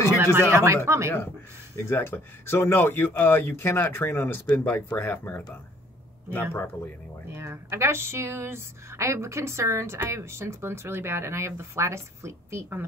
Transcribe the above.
All that money on my plumbing. Yeah, exactly. So no, you cannot train on a spin bike for a half marathon. Not properly, anyway. Yeah. I've got shoes. I am concerned. I have shin splints really bad, and I have the flattest feet on the